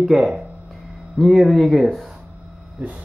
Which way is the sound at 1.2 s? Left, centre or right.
Centre.